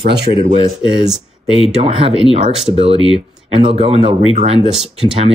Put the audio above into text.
Frustrated with is they don't have any arc stability, and they'll go and they'll regrind this contaminated.